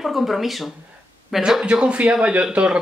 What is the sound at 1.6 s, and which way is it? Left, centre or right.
Speech, right.